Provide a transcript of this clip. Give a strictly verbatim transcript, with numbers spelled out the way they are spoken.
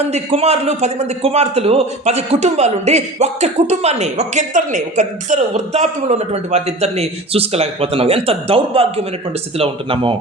మంది కుమారులు, పది మంది కుమార్తెలు, పది కుటుంబాలుండి ఒక్క కుటుంబాన్ని, ఒక్క ఇద్దరిని, ఒక ఇద్దరు వృద్ధాప్యంలో ఉన్నటువంటి వారి ఇద్దరిని చూసుకోలేకపోతున్నాం. ఎంత దౌర్భాగ్యమైనటువంటి స్థితిలో ఉంటున్నామో.